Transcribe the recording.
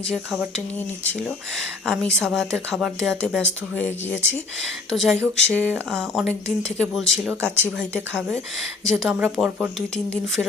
নিজের খাবারটা নিয়ে নিচ্ছিল, আমি সাবাহাতের খাবার দেওয়াতে ব্যস্ত হয়ে গিয়েছি। তো যাই হোক, সে অনেক দিন থেকে বলছিল কাচ্চি ভাইতে খাবে, যেহেতু আমরা পরপর 2-3 দিন ফেরত।